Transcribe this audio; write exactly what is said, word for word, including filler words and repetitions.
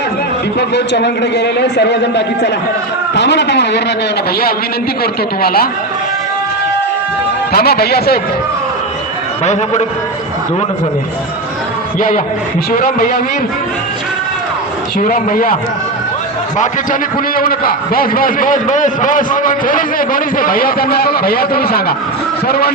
दीपक भाऊ चव्हाणकडे गेलेले सर्वजण बाकी चला. थांबा ना, थांबा ना, वर नका येऊ ना भैया, विनंती करतो तुम्हाला. थांबा भैया साहेब, भैया साहेब कुठे? दोनच जण या. या शिवराम भैया वीर, शिवराम भैया. बाकीच्यांनी कुणी येऊ नका. बस बस बस बस बस, कोणीच नाही, कोणीच नाही. भैया, त्यांना भैया तुम्ही सांगा. सर्वांनी.